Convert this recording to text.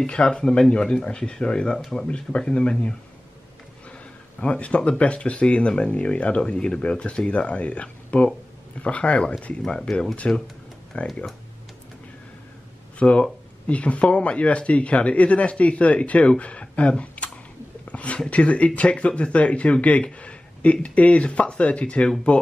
Card from the menu, I didn't actually show you that, so let me just go back in the menu. It's not the best for seeing the menu, I don't think you're going to be able to see that, but if I highlight it you might be able to. There you go. So you can format your SD card. It is an SD32. It takes up to 32 gig. It is a FAT32, but